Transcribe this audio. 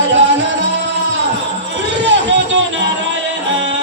Narayan.